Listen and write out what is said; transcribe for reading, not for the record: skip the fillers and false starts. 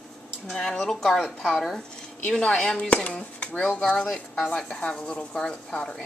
I'm going to add a little garlic powder. Even though I am using real garlic, I like to have a little garlic powder.